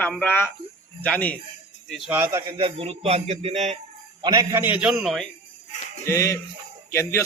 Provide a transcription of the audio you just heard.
আমরা জানি এই সহায়তা কেন্দ্রের গুরুত্ব আজকের দিনে অনেকখানি এজন্যই যে কেন্দ্রীয়।